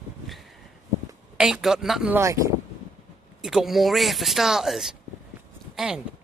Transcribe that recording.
Ain't got nothing like it. You got more air for starters. And